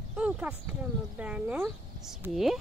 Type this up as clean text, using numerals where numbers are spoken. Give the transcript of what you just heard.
Incastriamo bene. Sì.